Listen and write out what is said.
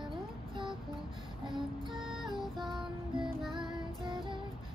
못하고 애태우던 그날들을.